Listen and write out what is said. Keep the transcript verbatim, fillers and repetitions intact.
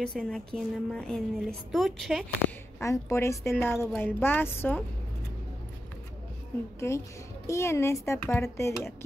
En aquí en, la, en el estuche. Por este lado va el vaso. Ok, y en esta parte de aquí.